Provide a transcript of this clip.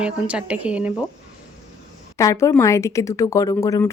এখন চারটে খেয়ে নেব। তারপর মা এদিকে দুটো গরম গরম।